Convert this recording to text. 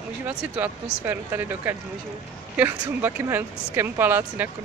Užívat si tu atmosféru tady, dokud můžu. Jo, k tomu Buckinghamskému paláci nakonec.